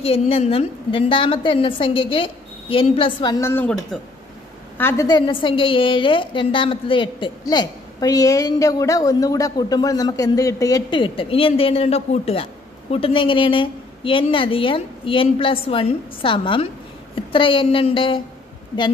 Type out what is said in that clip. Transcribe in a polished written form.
N എന്നും രണ്ടാമത്തെ എണ്ണസംഖ്യയ്ക്ക് n + 1 എന്നും കൊടുത്തു. ആദ്യത്തെ എണ്ണസംഖ്യ 7, രണ്ടാമത്തത് 8 അല്ലേ? അപ്പോൾ 7-ന്റെ കൂടെ ഒന്നുകൂടെ കൂട്ടുമ്പോൾ നമുക്ക് എന്ത് കിട്ടും? 8 കിട്ടും. ഇനി എന്ത് ചെയ്യേണ്ടതുണ്ടോ? കൂട്ടുക. കൂട്ടുന്നത് എങ്ങനെയാണ്? എൻ അധികം n + 1 സമം എത്ര എൻ ഉണ്ട്?